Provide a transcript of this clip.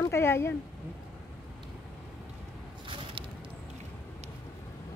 Kaya yan?